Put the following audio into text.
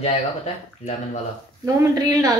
जाएगा पता है, लेमन वाला। 2 मिनट रील डाल।